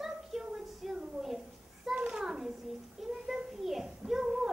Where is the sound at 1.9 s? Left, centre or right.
Centre.